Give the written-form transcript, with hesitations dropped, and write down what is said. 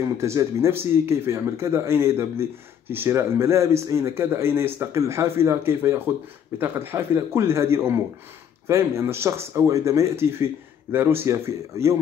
المنتجات بنفسه، كيف يعمل كذا، أين يذهب في شراء الملابس، أين كذا، أين يستقل الحافلة، كيف يأخذ بطاقة الحافلة، كل هذه الأمور. فاهم؟ لأن الشخص أو عندما يأتي إلى روسيا في يوم.